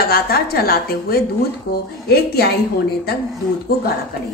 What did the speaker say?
लगातार चलाते हुए दूध को 1/3 होने तक दूध को गाढ़ा करेंगे।